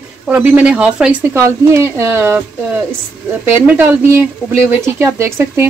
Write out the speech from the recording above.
और अभी मैंने हाफ राइस निकाल दिए हैं, इस पैन में डाल दिए हैं उबले हुए, ठीक है, आप देख सकते हैं।